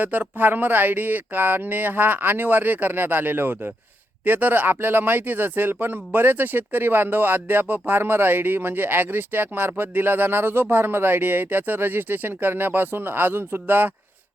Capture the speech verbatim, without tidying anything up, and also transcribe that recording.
तर farmer I D काढणे हा अनिवार्य करण्यात आलेलं होतं, ते तर आपल्याला माहितीच असेल. पण बरेच शेतकरी बांधव अद्याप farmer I D म्हणजे ॲग्रिस्टॅक मार्फत दिला जाणारा जो farmer I D आहे त्याचं रजिस्ट्रेशन करण्यापासून अजूनसुद्धा.